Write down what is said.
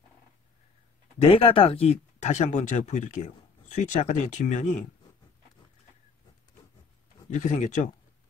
네 가닥이 다시 한번 제가 보여드릴게요. 스위치 아까 전에 뒷면이 이렇게 생겼죠?